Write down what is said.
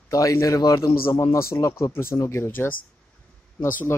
Daha ileri vardığımız zaman Nasrullah Köprüsü'nü göreceğiz. Nasrullah.